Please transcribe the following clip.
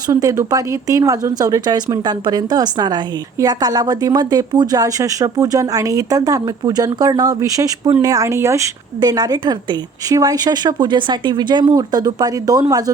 ते दुपारी 3 वाजून 44 मिनिटांपर्यंत असणार आहे. या कालावधीमध्ये पूजा, शस्त्रपूजन आणि इतर धार्मिक पूजन करणं विशेष पुण्य आणि यश देणारे ठरते. शिवाय शस्त्रपूजेसाठी विजय मुहूर्त दुपारी 2 वाजून